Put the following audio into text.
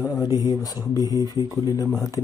آله وصحبه في كل لمحة.